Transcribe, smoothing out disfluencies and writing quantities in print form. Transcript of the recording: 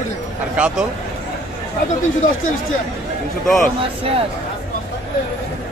আর কাতল? কাতল 310 40 টাকা। 310।